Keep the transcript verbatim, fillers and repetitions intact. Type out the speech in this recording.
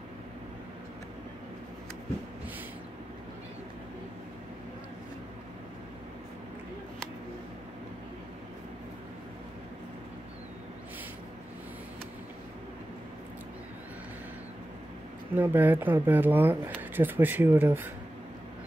Not bad, not a bad lot. Just wish he would have.